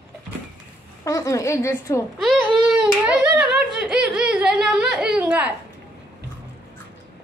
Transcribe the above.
Eat this too. I'm not about to eat this and I'm not eating that.